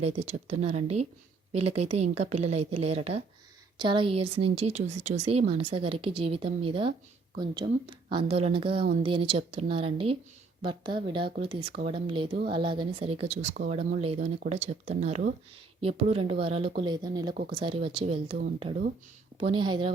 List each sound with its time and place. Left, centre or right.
0.0 s speech: right